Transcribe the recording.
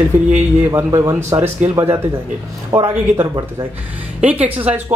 फिर ये one by one सारे स्केल बजाते जाएंगे और आगे की तरफ बढ़ते जाएंगे। एक एक्सरसाइज को।